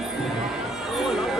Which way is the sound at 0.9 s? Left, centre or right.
Centre.